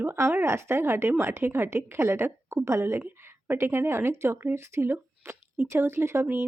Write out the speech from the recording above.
আমার রাস্তায় ঘাটে মাঠে ঘাটে খেলাটা খুব ভালো লাগে, বাট এখানে অনেক চকলেটস ছিল, ইচ্ছা করছিল সব নিয়ে।